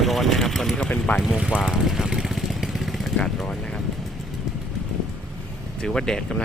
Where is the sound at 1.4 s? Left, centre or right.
Centre.